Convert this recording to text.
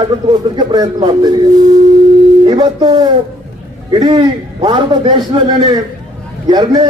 ಜಾಗೃತಗೊಳಿಸಲಿಕ್ಕೆ ಪ್ರಯತ್ನ ಮಾಡ್ತೀನಿ. ಇವತ್ತು ಇಡೀ ಭಾರತ ದೇಶದಲ್ಲೇನೆ ಎರಡನೇ.